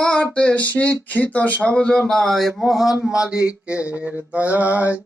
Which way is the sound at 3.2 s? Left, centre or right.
Right.